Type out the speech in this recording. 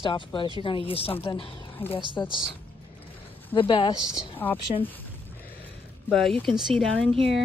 Stuff, but if you're gonna use something, I guess that's the best option. But you can see down in here.